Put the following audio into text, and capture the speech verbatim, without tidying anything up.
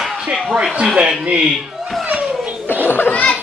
Kick right to that knee.